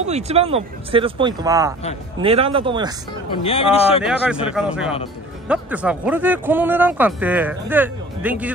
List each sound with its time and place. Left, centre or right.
0.0 s speech: centre
3.3 s speech: centre
4.0 s speech: centre